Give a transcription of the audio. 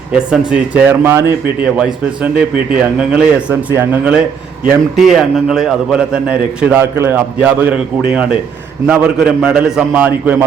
SMC chairman, PTA vice president, PTA അംഗങ്ങൾ, SMC അംഗങ്ങൾ, MTA അംഗങ്ങൾ, അതുപോലെ തന്നെ രക്ഷിതാക്കൾ, അധ്യാപകരൊക്കെ കൂടിയാണ്ട് ഇന്ന് അവർക്കൊരു മെഡൽ സമ്മാനിക്കുകയും.